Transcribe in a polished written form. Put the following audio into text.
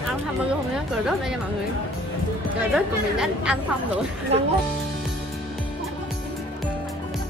Ăn hamburger không nhớ cờ rớt đây nha mọi người. Cờ rớt của mình đã ăn xong rồi. Ngon quá.